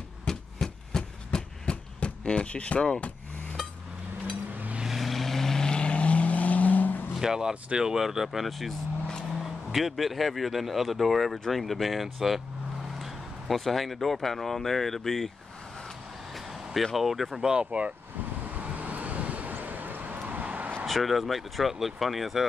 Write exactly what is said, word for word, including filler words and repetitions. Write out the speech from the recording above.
Yeah, she's strong. Got a lot of steel welded up in her. She's a good bit heavier than the other door ever dreamed of being. So once I hang the door panel on there, it'll be, be a whole different ballpark. Sure does make the truck look funny as hell.